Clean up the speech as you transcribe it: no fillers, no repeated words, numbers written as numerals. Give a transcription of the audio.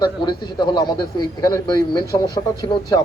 করেছি সেটা হলো আমাদের এখানে মেন সমস্যাটা ছিল হচ্ছে।